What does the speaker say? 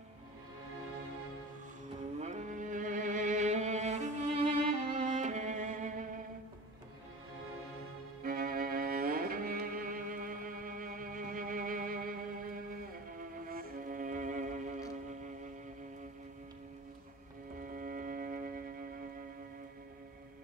(no speech)